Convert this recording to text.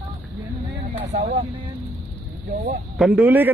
Asawa. Jowa. Kanduli.